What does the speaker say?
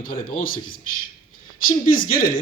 Talebe 18'miş. Şimdi biz gelelim.